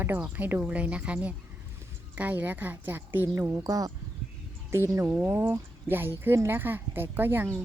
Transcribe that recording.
ดอกให้ดูเลยนะคะเนี่ย ใกล้แล้วค่ะ จากตีนหนูก็ ตีนหนูใหญ่ขึ้นแล้วค่ะ แต่ก็ยัง